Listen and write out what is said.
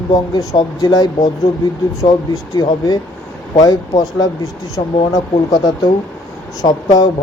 পশ্চিমবঙ্গের সব জেলায় বজ্রবিদ্যুৎ সহ বৃষ্টি হবে। কয়েক পশলা বৃষ্টির সম্ভাবনা কলকাতাতেও। সপ্তাহ।